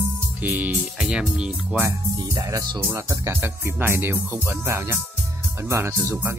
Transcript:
Thì anh em nhìn qua thì đại đa số là tất cả các phím này đều không ấn vào nhé. Ấn vào là sử dụng các.